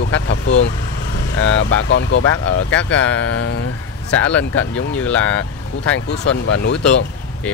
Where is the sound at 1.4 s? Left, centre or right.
Left.